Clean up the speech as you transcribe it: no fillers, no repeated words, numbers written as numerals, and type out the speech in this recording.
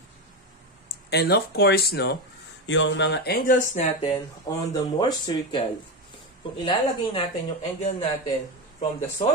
And of course, no, yung mga angles natin on the Mohr circle, kung ilalagay natin yung angle natin from the solid